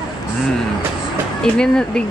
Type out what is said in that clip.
Even the